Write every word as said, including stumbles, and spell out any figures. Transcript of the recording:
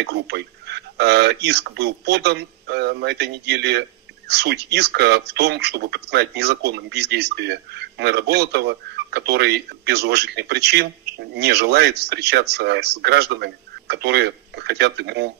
Группой. Иск был подан на этой неделе. Суть иска в том, чтобы признать незаконным бездействие мэра Болотова, который без уважительных причин не желает встречаться с гражданами, которые хотят ему